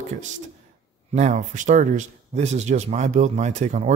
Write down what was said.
Orcust. Now, for starters, this is just my build, my take on